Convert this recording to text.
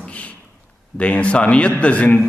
د انسانیت د.